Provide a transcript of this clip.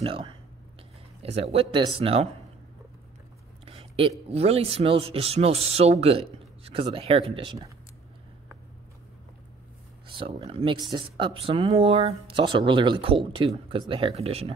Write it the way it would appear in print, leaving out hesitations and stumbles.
Snow is that with this snow, it really smells, it smells so good because of the hair conditioner. So we're going to mix this up some more. It's also really, really cold too because of the hair conditioner.